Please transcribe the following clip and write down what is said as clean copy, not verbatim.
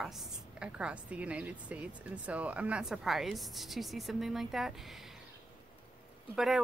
across the United States, and so I'm not surprised to see something like that. But I